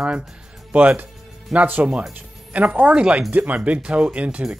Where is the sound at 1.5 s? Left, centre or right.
Right.